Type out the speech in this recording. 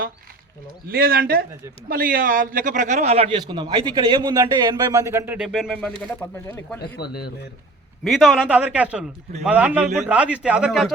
లేదంటే మళ్ళీ ఆ లెక్క ప్రకారం అలాట్ చేసుకుందాం. అయితే ఇక్కడ ఏముందంటే 80 మంది కంటే 70-80 మంది కంటే పద్మశాలి ఎక్కువ లేరు. మిగతా వాళ్ళంతా అదర్ క్యాస్ట్ వాళ్ళు. మా దాంట్లో ఇప్పుడు డ్రా తీస్తే అదర్ క్యాస్ట్.